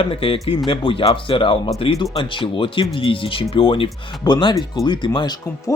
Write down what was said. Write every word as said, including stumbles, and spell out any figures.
Який не боявся Реал Мадриду Анчелотті в Лізі чемпіонів. Бо навіть коли ти маєш комфорт.